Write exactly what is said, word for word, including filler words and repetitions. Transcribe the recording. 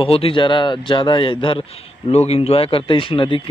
बहुत ही ज़्यादा ज़्यादा इधर लोग एंजॉय करते हैं इस नदी।